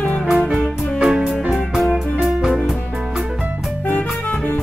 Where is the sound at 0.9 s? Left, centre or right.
Centre.